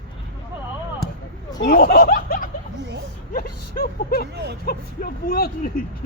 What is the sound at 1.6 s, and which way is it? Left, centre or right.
Speech, left.